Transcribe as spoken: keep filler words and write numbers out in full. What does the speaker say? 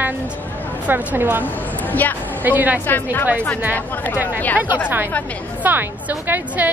And Forever twenty-one. Yeah. They do nice Disney clothes in there. I don't know. Yeah, plenty of time. Five minutes. Fine. So we'll go to